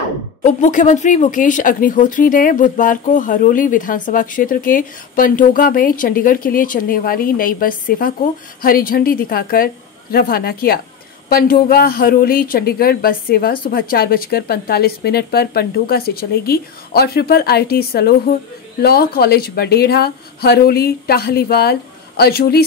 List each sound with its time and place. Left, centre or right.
0.4 s speech: left